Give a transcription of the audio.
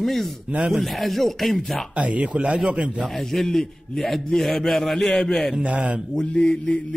نعم. كل حاجة وقيمتها. اي كل حاجة وقيمتها. الحاجة اللي عند ليها بال راه ليها بال. نعم. واللي.